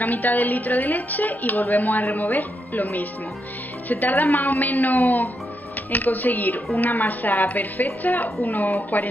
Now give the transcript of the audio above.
La mitad del litro de leche y volvemos a remover lo mismo. Se tarda más o menos en conseguir una masa perfecta unos